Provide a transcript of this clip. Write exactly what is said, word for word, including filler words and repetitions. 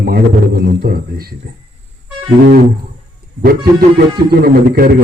ಮಾಡಬಾರದು ಅನ್ನುವಂಥ ಆದೇಶ ಇದೆ. ಇದು ಗೊತ್ತಿದ್ದು ಗೊತ್ತಿದ್ದು ನಮ್ಮ ಅಧಿಕಾರಿಗಳು.